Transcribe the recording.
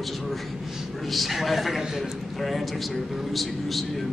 We're just laughing at their antics, they're loosey-goosey, and.